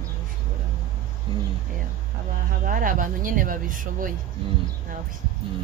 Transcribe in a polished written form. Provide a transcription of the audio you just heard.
Ushobora. Yeah, haba hari abantu nyine babishoboye nawe.